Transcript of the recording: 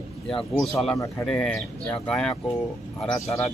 यहाँ गौशाला में खड़े हैं, यहाँ गाय को हरा चारा।